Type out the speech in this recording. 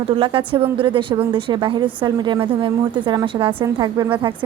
রহমতুল্লাহ। কাছে এবং দূরে, দেশ এবং দেশের বাহিরে সোশ্যাল মিডিয়ার মাধ্যমে এই মুহূর্তে যারা আমার সাথে আছেন, থাকবেন বা থাকছেন।